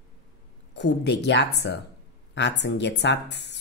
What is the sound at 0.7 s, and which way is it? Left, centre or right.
Speech, left.